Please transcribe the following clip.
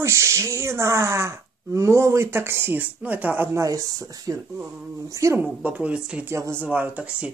Мужчина! Новый таксист. Ну, это одна из фирм бобровицких, где я вызываю такси.